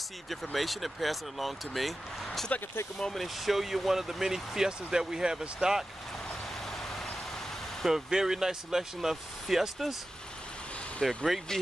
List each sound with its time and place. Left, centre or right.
0.3 s speech: centre
3.4 s speech: centre
7.8 s speech: centre
11.0 s speech: centre